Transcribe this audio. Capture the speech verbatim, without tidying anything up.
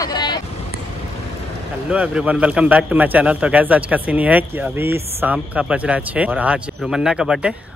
Hello everyone, welcome back to my channel. तो guys आज का सीन ये है कि अभी शाम का बज रहा है छः और आज रुमन्ना का बर्थडे।